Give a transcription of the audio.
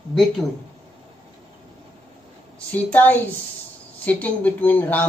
Between. Sita is sitting between Ram.